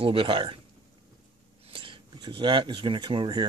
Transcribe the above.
A little bit higher, because that is going to come over here.